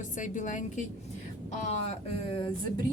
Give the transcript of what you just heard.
Ось цей біленький. А зебрін.